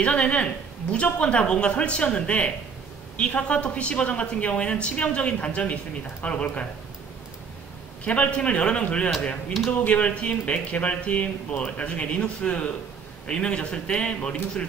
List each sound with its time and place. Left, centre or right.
0.0 s a woman's voice: centre
8.0 s a woman's voice: left